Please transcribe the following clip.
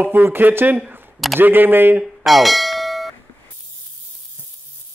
Food Kitchen. Jjigae out.